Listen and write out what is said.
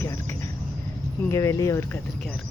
இருக்குது. இங்கே வெளியே ஒரு கத்திரிக்காய் இருக்குது.